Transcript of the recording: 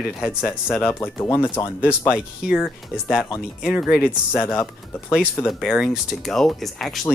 Headset setup like the one that's on this bike here is that on the integrated setup, the place for the bearings to go is actually